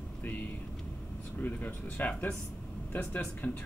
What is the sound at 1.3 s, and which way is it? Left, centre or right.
Speech, left.